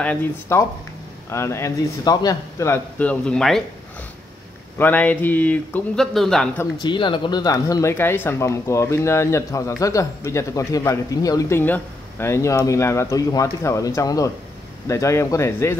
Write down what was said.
Engine stop, engine stop nhá, tức là tự động dừng máy. Loại này thì cũng rất đơn giản, thậm chí là nó có đơn giản hơn mấy cái sản phẩm của bên Nhật họ sản xuất cơ. Bên Nhật thì còn thêm vài cái tín hiệu linh tinh nữa. Đấy, nhưng mà mình làm đã tối ưu hóa tích hợp ở bên trong rồi, để cho anh em có thể dễ.